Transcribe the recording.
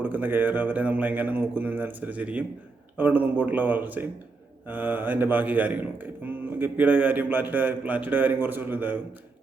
കൊടുക്കുന്ന കെയർ, അവരെ നമ്മളെങ്ങനെ നോക്കുന്നതിനനുസരിച്ചിരിക്കും അവരുടെ മുമ്പോട്ടുള്ള വളർച്ചയും അതിന്റെ ബാക്കി കാര്യങ്ങളൊക്കെ. ഇപ്പം ഗപ്പിയുടെ കാര്യം, പ്ലാറ്റിയുടെ കാര്യം കുറച്ചുകൂടി ഇതാകും.